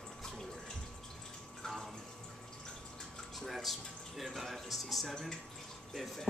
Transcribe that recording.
Forward. So that's it about FST7. If